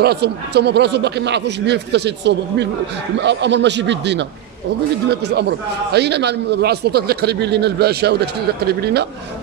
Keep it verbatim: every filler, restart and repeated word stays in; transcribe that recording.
راسهم حتى هما براسهم باقي ما عرفوش الملف كيفاش يتصوب. الأمر ماشي بيدينا، بيدينا ما يكونش الأمر. عينا مع مع السلطات اللي قريبين لينا، الباشا وداك الشيء اللي قريب لينا.